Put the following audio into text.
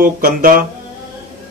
कंधा।